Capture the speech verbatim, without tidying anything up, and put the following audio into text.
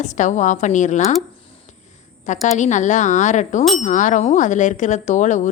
Stove off பண்ணிடலாம். தக்காளி நல்லா ஆறட்டும். ஆறவும் அதில் இருக்கிற தோலை.